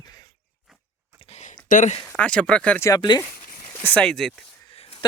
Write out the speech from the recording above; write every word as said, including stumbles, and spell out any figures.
तर अशा प्रकारचे आपले साईज आहेत. तर.